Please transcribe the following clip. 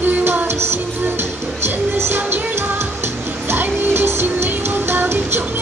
对我的心思，我真的想知道，在你的心里我到底重要。